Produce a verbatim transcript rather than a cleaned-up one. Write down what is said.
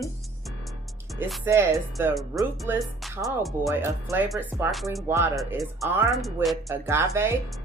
It says the ruthless tall boy of flavored sparkling water is armed with agave,